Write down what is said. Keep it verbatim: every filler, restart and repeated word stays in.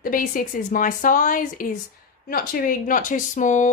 The B six is my size. It is not too big, not too small.